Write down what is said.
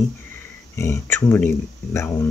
충분히 나오는.